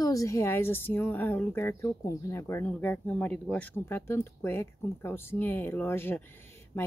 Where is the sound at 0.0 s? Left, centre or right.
Centre.